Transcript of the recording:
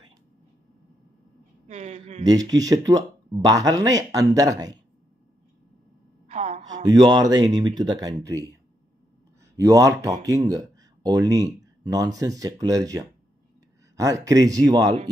देश की शत्रु बाहर नहीं, अंदर है। हाँ। You are the enemy to the country. You are talking only nonsense secularism. Kejriwal.